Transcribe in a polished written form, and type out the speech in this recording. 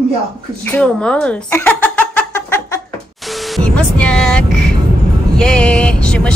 Ти нормална ли си? Има сняг! Е, ще има.